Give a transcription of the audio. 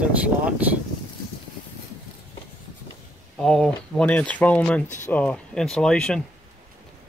Slots. All 1-inch foam insulation.